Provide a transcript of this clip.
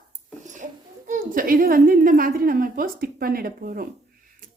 So இது வந்து இந்த மாதிரி நம்ம இப்போ ஸ்டிக் பண்ணிட போகிறோம்.